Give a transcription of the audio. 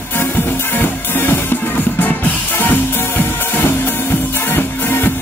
(no speech)